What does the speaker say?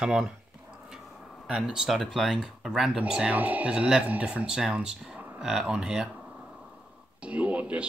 Come on, and it started playing a random sound. There's 11 different sounds on here.